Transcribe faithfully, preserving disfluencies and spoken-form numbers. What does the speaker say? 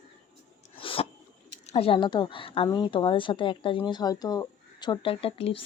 আর জানো তো, আমি তোমাদের সাথে একটা জিনিস হয়তো ছোট্ট একটা ক্লিপস।